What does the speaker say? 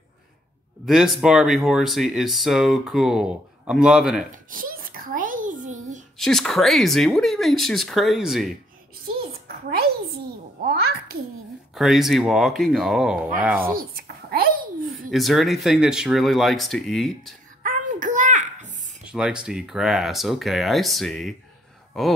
This Barbie horsey is so cool. I'm loving it. She's crazy. She's crazy? What do you mean she's crazy? She's crazy walking. Crazy walking? Oh, wow. She's crazy. Is there anything that she really likes to eat? Grass. She likes to eat grass. Okay, I see. Oh.